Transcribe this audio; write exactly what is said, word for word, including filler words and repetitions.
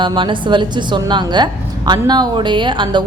மனசு வலிச்சு சொன்னாங்க. அண்ணாவுடைய அந்த.